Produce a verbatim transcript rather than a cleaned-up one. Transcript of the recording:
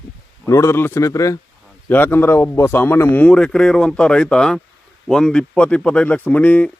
ನೋಡಿದ್ರಲ್ಲ ಸ್ನೇಹಿತರೆ, ಯಾಕಂದ್ರೆ ಒಬ್ಬ ಸಾಮಾನ್ಯ ಮೂರು ಎಕರೆ ಇರುವಂಥ ರೈತ ಒಂದು ಇಪ್ಪತ್ತು ಇಪ್ಪತ್ತೈದು ಲಕ್ಷ ಮನಿ.